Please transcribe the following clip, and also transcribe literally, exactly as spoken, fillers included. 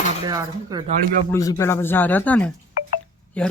આપણે આ શું કે ઢાળી આપણું જે પેલા જ્યાં રહેતા ને.